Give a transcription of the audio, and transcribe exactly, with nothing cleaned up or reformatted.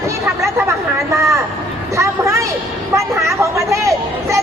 ที่ทำรัฐประหารมาทำให้ปัญหาของประเทศเศรษ